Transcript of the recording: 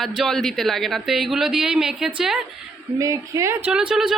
জল দিতে লাগে না। তো এইগুলো দিয়েই মেখেছে, মেখে চলো চলো চলো।